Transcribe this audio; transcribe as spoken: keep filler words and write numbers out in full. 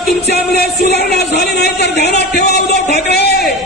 तुमच्यामध्ये सुधारणा झाली नाही तर ध्यानात ठेवा उद्धव ठाकरे.